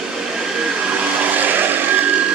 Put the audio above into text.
(no speech)